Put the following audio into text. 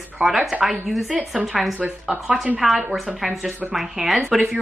Product. I use it sometimes with a cotton pad or sometimes just with my hands, but if you're